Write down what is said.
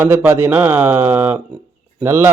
வந்து பார்த்தீங்கன்னா நல்லா.